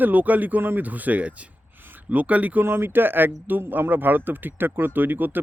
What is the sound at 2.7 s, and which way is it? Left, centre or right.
Speech, right.